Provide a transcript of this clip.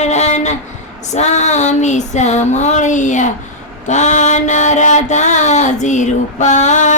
સ્વામી સામળિયા, કાન રાધાજી રૂપા.